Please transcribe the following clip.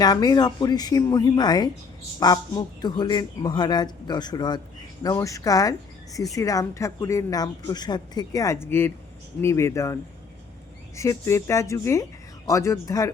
নামের অপরিসীম মহিমায় পাপমুক্ত হলেন মহারাজ দশরথ। নমস্কার, শ্রী শ্রী রাম ঠাকুরের নাম প্রসাদ থেকে আজকের নিবেদন। সে ত্রেতা যুগে অযোধ্যার